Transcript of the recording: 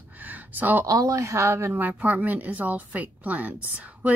So all I have in my apartment is all fake plants.